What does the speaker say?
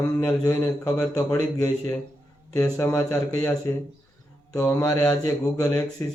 Thumbnail જોઈને ખબર તો પડી જ ગઈ છે તે સમાચાર કયા છે. તો અમારે આજે ગૂગલ એક્સિસ.